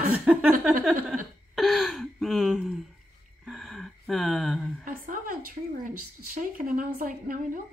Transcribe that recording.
I saw that tree branch shaking and I was like, no, I know.